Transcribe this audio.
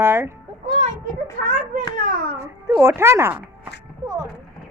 আর কই, কিছু থাকবে না। তুই ওঠা না। কই?